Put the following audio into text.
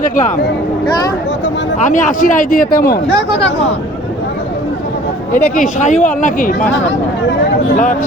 দেখলাম আমি আসি নাই দিয়ে তেমন। এটা কি শাহিওয়াল নাকি? মাশাআল্লাহ। ব্ল্যাক।